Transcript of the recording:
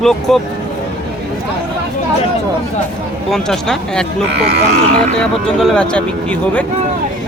লক্ষ 50 না, 1,50,000 টাকা পর্যন্ত হলে বেচা বিক্রি হবে।